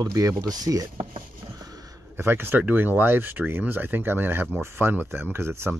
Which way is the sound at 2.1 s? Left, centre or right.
Right.